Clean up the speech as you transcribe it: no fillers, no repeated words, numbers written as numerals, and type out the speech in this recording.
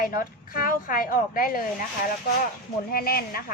น็อตเข้าคลายออกได้เลยนะคะ แล้วก็หมุนให้แน่นนะคะ